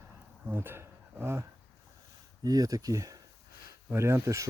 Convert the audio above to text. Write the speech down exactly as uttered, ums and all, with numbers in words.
От. А є такі варіанти, що.